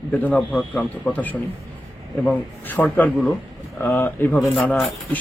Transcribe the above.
বেদনা ভারাক্রান্ত কথা শুনি এবং সরকারগুলো এইভাবে নানা।